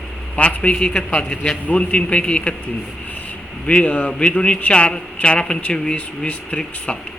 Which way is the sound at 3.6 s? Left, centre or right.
Left.